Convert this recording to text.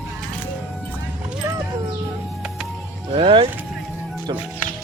এই চলো।